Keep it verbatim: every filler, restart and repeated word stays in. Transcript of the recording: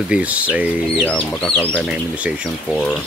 This ay uh, magkakaroon tayo ng immunization for.